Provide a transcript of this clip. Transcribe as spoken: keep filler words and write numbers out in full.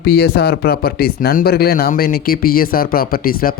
PSR properties. நண்பர்களே, நாம் இன்றைக்கி பிஎஸ்ஆர் ப்ராப்பர்ட்டிஸில்.